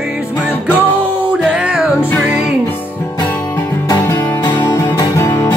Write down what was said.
With golden trees.